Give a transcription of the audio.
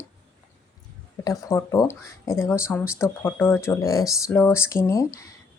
এটা ফটো, এ দেখো সমস্ত ফটো চলে এসলো স্ক্রিনে।